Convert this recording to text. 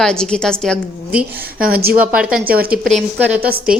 काळजी घेत असते, अगदी जीवापाड त्यांच्यावरती प्रेम करत असते.